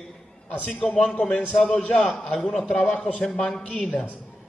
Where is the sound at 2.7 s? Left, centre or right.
Left.